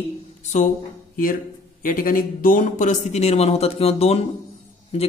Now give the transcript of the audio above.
So here या ठिकाणी दोन परिस्थिती निर्माण होतात किंवा दोन म्हणजे.